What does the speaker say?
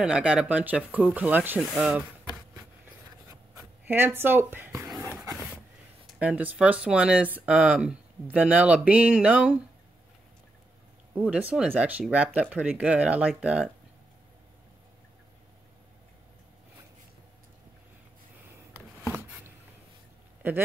And I got a bunch of cool collection of hand soap. And this first one is Vanilla Bean, no. Ooh, this one is actually wrapped up pretty good. I like that. And